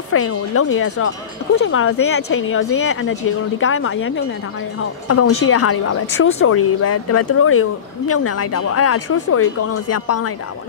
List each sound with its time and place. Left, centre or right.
0.1 s a woman's voice: left